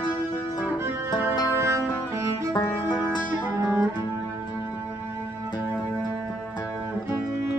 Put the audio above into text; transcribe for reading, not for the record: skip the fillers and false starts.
(no speech)